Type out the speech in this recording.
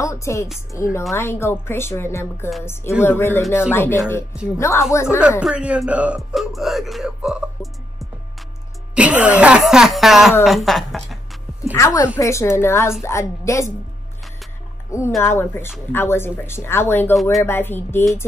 Don't text, you know, I ain't go pressure nothing because it wasn't really nothing like that. No, I was not. I'm not pretty enough. I'm ugly as fuck. Anyways, I wasn't pressuring her. No, I wasn't pressuring. I wasn't pressuring. I wasn't go worry about if he did.